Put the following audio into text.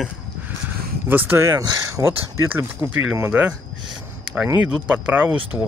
В СТН. Вот петли купили мы, да? Они идут под правую створку.